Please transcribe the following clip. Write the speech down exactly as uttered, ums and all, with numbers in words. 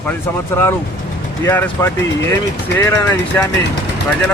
పది సంవత్సరాలు TRS party ఏమి చేయలేనే విషయాన్ని ప్రజల.